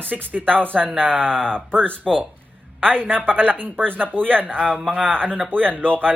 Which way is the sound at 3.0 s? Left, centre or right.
Right.